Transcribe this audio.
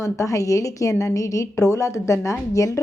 ಅಂತಹ ಹೇಳಿಕೆಯನ್ನ ನೀಡಿ ಟ್ರೋಲ್ ಆದದ್ದನ್ನ ಎಲ್ಲರೂ.